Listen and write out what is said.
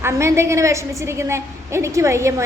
അമ്മ എന്താ ഇങ്ങനെ വിഷമിച്ചിരിക്കുന്നേ? എനിക്ക് വയ്യ മോനെ.